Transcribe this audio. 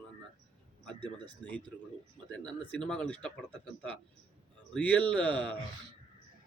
ನನ್ನ ಮಾಧ್ಯಮದ ಸ್ನೇಹಿತರುಗಳು ಮತ್ತು ನನ್ನ ಸಿನಿಮಾಗಳನ್ನ ಇಷ್ಟಪಡ್ತಕ್ಕಂಥ ರಿಯಲ್.